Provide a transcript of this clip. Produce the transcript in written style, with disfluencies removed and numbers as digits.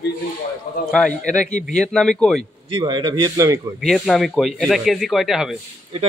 ভাই, এটা কি ভিয়েতনামি কই? জি ভাই, এটা ভিয়েতনামি কই। ভিয়েতনামি কই। এটা কেজি কয়টা হবে? এটা